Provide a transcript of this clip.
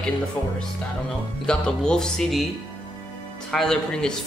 In the forest, I don't know. We got the Wolf CD. Tyler putting his